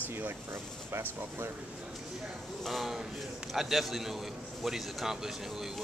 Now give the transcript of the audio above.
Like for a basketball player? I definitely knew what he's accomplished and who he was.